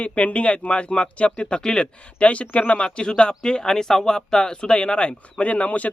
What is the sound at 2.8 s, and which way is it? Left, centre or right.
Speech, left.